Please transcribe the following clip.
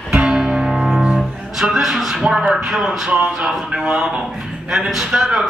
So this is one of our killing songs off the new album. And instead of